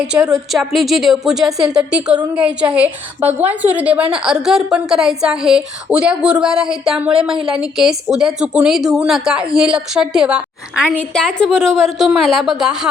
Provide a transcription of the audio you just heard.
रोजची आपली जी देवपूजा असेल तर ती करून घ्यायची आहे. भगवान सूर्यदेवांना अर्घ अर्पण करायचं आहे. उद्या गुरुवार आहे, त्यामुळे महिलांनी केस उद्या चुकूनही धुवू नका, हे लक्षात ठेवा. आणि त्याचबरोबर तुम्हाला बघा, हा.